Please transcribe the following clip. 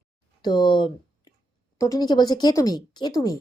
তো তটিনীকে বলছে, কে তুমি, কে তুমি?